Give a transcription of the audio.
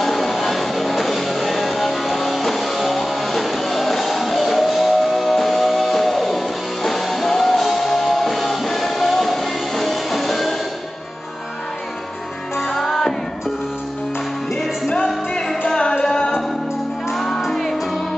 I can't remember the song, but I know you're gonna be singing. It's nothing but a.